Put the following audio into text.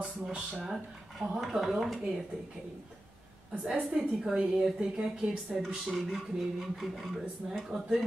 Hasznosság, a hatalom értékeit. Az esztétikai értékek képszerűségük révén különböznek a többi.